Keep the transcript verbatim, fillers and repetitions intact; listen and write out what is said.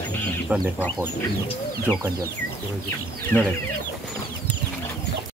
Faley fa xool. Jokonjal. Jërëjëf.